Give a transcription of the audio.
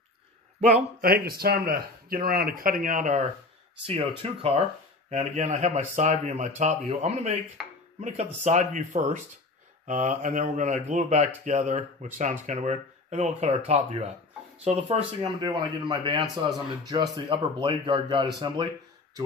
Well, I think it's time to get around to cutting out our CO2 car. And again, I have my side view and my top view. I'm gonna cut the side view first, and then we're gonna glue it back together, which sounds kind of weird, and then we'll cut our top view out. So the first thing I'm gonna do when I get in my bandsaw is I'm gonna adjust the upper blade guard guide assembly to